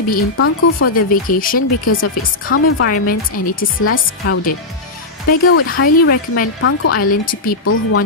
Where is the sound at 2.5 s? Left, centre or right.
Left.